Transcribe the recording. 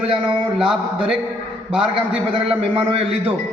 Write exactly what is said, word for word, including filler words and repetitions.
મજાનો લાભ દરેક બહાર ગામથી પધારેલા મહેમાનોએ લીધો.